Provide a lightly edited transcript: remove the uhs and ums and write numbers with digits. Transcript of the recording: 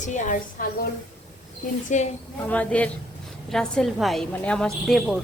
আর ছাগল কিনছে আমাদের রাসেল ভাই, মানে আমার দেবর।